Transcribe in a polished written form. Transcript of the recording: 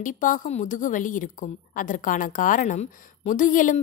கண்டிப்பாக முதுகு வலி இருக்கும். அதற்கான காரணம் முதுகெலும்பு.